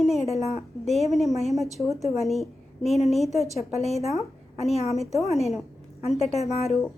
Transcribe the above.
ఎడల దేవుని మహిమ చూతువని నేను నీతో చెప్పలేదా అని ఆమెతో అనెను. అంతటా వారు.